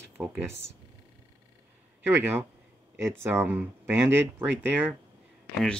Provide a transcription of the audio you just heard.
Focus. Here we go. It's banded right there, and it